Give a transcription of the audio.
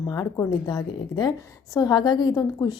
ಮಾಡ್ಕೊಂಡಿದ್ದಾಗಿದೆ. So ಹಾಗಾಗಿ ಇದೊಂದು ಖುಷಿ.